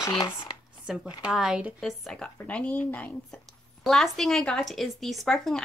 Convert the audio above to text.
She's simplified. This I got for 99 cents. The last thing I got is the sparkling